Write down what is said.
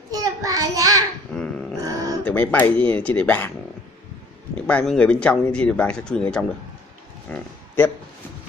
Chim đại bàng nha. Ừ, từ máy bay thì chim đại bàng. Máy bay với người bên trong nhưng chim đại bàng sẽ chui người trong được. Ừ. Tiếp.